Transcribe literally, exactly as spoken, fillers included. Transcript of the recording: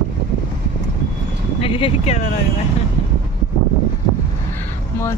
ये क्या लग रहा है?